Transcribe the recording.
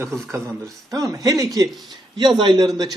Hız kazanırız. Tamam mı? Hele ki yaz aylarında.